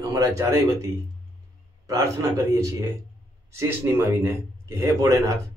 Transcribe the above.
અમારા ચારેય વતી પ્રાર્થના કરીએ છીએ શીશ નિમાવીને કે હે ભોળેનાથ.